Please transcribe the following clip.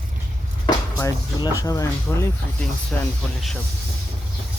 পাইপগুলো সব অ্যানফলি, ফিটিংস অ্যানফলি সব।